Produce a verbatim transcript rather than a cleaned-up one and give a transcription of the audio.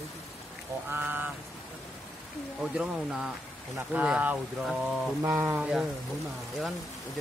Koah. Oh, Ujro mah una Una ya. Ujro. Una, ya. Una. Ya kan.